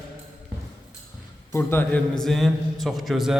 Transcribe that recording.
Burada evimizin çox gözəl.